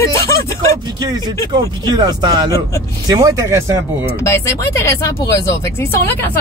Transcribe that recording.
C'est plus compliqué dans ce temps-là. C'est moins intéressant pour eux. Ben, c'est moins intéressant pour eux autres. Fait que ils sont là quand ça